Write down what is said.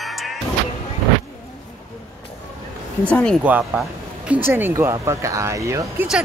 Kinsa ning gwapa? Kinsa ning gwapa kaayo? Kinsa?